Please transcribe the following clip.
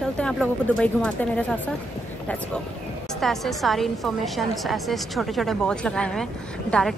चलते हैं, आप लोगों को दुबई घुमाते हैं मेरे साथ साथ। Let's go. ऐसे सारी इन्फॉर्मेशन ऐसे छोटे छोटे बोर्ड्स लगाए हुए हैं डायरेक्ट।